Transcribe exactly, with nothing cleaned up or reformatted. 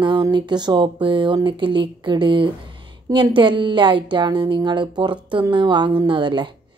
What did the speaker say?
ഒന്നിക്ക് soap, ഒന്നിക്ക് liquid, ഇങ്ങനത്തെ എല്ലാം ആയിട്ടാണ് നിങ്ങൾ പുറത്തുനിന്ന് വാങ്ങുന്നതല്ലേ.